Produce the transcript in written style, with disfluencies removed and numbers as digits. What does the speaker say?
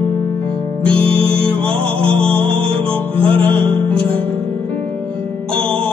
بی بال و پرم کرد.